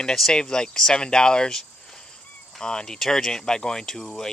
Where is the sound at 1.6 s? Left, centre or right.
Centre.